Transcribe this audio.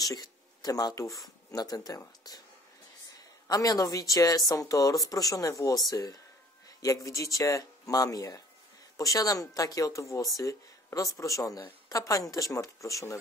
Tematów na ten temat. A mianowicie są to rozproszone włosy. Jak widzicie, mam je. Posiadam takie oto włosy rozproszone. Ta pani też ma rozproszone.